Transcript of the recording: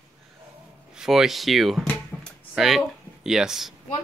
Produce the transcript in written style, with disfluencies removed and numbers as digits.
For Hugh. Right? Yes.